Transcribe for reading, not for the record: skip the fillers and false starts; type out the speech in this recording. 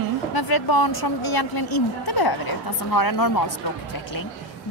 Men för ett barn som egentligen inte behöver det utan som har en normal språkutveckling,